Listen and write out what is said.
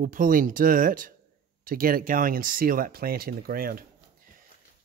We'll pull in dirt to get it going and seal that plant in the ground.